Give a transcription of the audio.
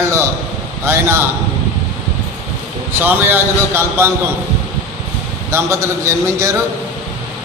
ఆయన సోమయాజులు కల్పాంకం దంపతులకు జన్మించారు.